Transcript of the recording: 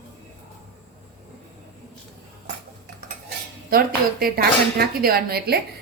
તળતી વખતે ઢાંકણ ઢાંકી દેવાનું એટલે.